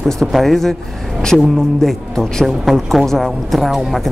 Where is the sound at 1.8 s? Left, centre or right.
Centre.